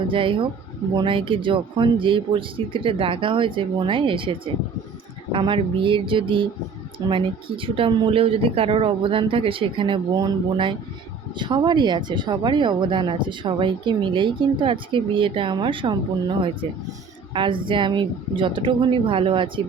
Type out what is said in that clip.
যাই হোক, বোনাইকে যখন যেই পরিস্থিতিতে ডাকা হয়েছে বোনাই এসেছে। আমার বিয়ের যদি মানে কিছুটা মূলেও যদি কারোর অবদান থাকে, সেখানে বোন, বোনাই সবারই আছে, সবারই অবদান আছে। সবাইকে মিলেই কিন্তু আজকে বিয়েটা আমার সম্পূর্ণ হয়েছে। আজ যে আমি যতটুকুনি ভালো আছি।